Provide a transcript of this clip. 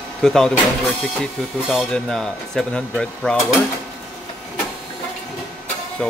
2160 to 2700 per hour. So